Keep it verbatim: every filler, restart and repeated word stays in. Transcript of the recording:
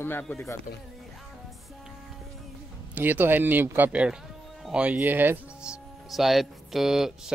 मैं आपको दिखाता हूँ। ये तो है नीम का पेड़ और ये है शायद।